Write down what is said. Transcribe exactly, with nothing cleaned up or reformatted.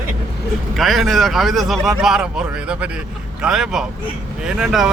கயன் ஏதோ கவிதை சொல்றான்னு வார போறோம். இதை பற்றி கதைப்போம். என்னண்டா?